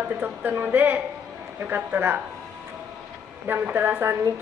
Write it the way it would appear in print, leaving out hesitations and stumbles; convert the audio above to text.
って撮ったので、よかったらラムタラさんに。